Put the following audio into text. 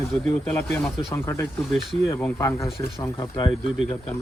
যদিও তেলাপিয়া মাছের সংখ্যাটা একটু বেশি এবং পাঙ্গাসের সংখ্যা প্রায় 2 বিঘাতে আমরা।